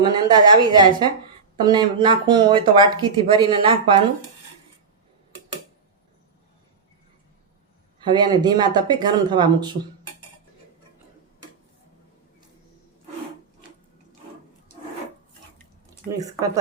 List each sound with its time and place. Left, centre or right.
0.0 s speech: centre
8.0 s speech: centre
16.1 s speech: centre